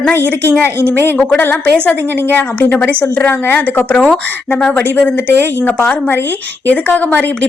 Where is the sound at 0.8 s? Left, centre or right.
Left.